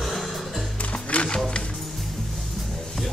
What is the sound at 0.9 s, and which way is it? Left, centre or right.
Music, left.